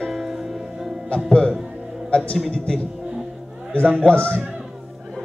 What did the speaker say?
La peur, la timidité, les angoisses.